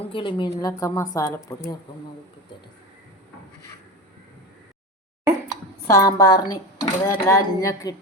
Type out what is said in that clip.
കിളിമീനിലൊക്കെ മസാലപ്പൊടി ചേർക്കുന്നത്. സാമ്പാറിന് അതെല്ലാം അരിഞ്ഞൊക്കെ.